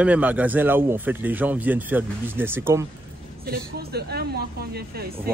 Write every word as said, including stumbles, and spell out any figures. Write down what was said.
Même un magasin là où en fait les gens viennent faire du business. C'est comme... C'est les courses de un mois qu'on vient faire ici.